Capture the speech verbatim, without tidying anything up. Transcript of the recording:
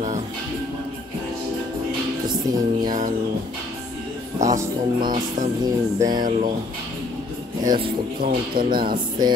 Christiano, Passo massa vindelo, esto conta.